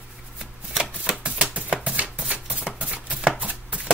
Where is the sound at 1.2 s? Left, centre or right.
Right.